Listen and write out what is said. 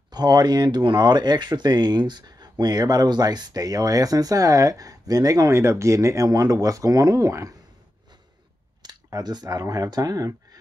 Partying, doing all the extra things when everybody was like, stay your ass inside. Then they going to end up getting it and wonder what's going on. I don't have time.